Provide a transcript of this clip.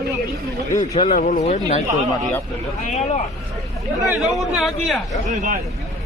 એ છેલ્લે ઓલું હોય ને નાખો માંથી આપણે. જવું જ ને.